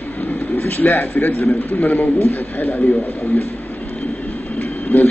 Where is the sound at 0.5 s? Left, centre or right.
Left.